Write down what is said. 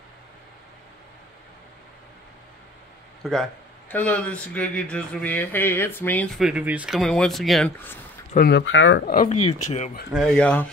Okay. Hello, this is Gregory Joseph here. Hey, it's Maine's Food Reviews coming once again from the power of YouTube. There you go.